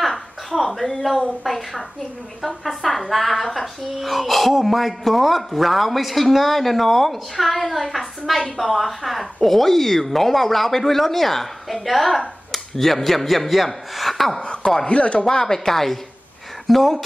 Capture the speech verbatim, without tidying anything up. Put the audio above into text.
ของมัน low ไปค่ะ อย่างหนูไม่ต้องภาษาลาวค่ะพี่ Oh my god ลาวไม่ใช่ง่ายนะน้อง ใช่เลยค่ะสบายดีบอค่ะ โอ้ยน้องว่าวลาวไปด้วยแล้วเนี่ย เป็นเด้อ เยี่ยมเยี่ยมเยี่ยมเยี่ยมเอ้าก่อนที่เราจะว่าไปไกล น้อง